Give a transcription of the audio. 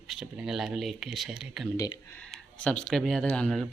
ഇഷ്ടപ്പെട്ടെങ്കിൽ എല്ലാവരും like, share, comment ചെയ്യുക. സബ്സ്ക്രൈബ് ചെയ്യാതെ കാണുന്നവർ.